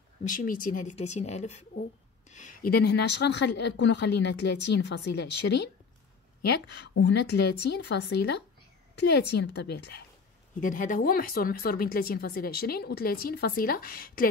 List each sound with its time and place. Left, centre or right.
0.2 s a woman's voice: left
10.6 s speech: left